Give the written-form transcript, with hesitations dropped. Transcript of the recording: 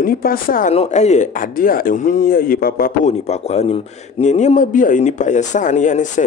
Onipa saa no yɛ adeɛ a ɛho hia yie papaapa wɔ nipakwaa no mu. Na nneɛma bi a nipa yɛ saa no yɛ ne sɛ.